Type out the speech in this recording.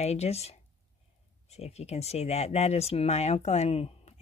Ages. See if you can see that. That is my uncle and